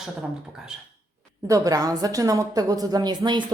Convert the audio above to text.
To Wam tu pokażę. Dobra, zaczynam od tego, co dla mnie jest najistotniejsze.